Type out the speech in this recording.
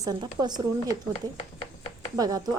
पसरून घेत होते. बघा तो.